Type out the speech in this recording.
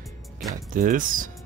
Got this.